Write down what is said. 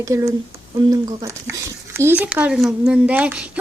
알기로는 없는 것 같은데 이 색깔은 없는데.